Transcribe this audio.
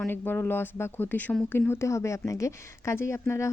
অনেক বড় লস বা ক্ষতির সম্মুখীন হতে হবে আপনাকে। কাজেই আপনারা।